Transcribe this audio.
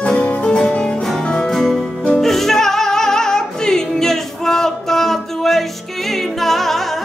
Já tinhas voltado à esquina.